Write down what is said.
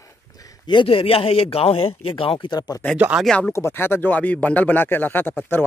ये जो एरिया है ये गांव है, ये गांव की तरफ पड़ता है। जो आगे आप लोग को बताया था, जो अभी बंडल बना के रखा था पत्थर।